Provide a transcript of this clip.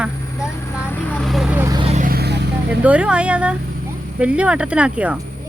എന്തോരം ആയി അത്? വലിയ വട്ടത്തിലാക്കിയോ?